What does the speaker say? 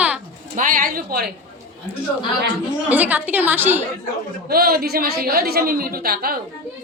ভাই আসবে পরে। এই যে কার্তিকের মাসি। ও দিশা মাসি, ও দিশা মিমি, একটু তাকাও।